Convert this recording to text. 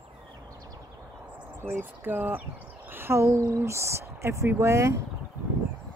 We've got holes everywhere.